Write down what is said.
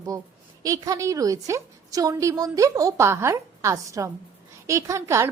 এখানেই রয়েছে চণ্ডী মন্দির ও পাহাড় আশ্রম। এখানকার।